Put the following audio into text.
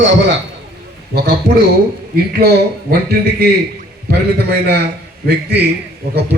అబల. ఒకప్పుడు ఇంట్లో వంటింటికి పరిమితమైన వ్యక్తి ఒకప్పుడు.